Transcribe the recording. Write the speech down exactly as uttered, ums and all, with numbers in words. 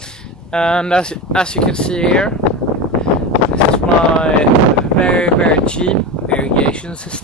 And as, as you can see here, this is my very, very cheap irrigation system.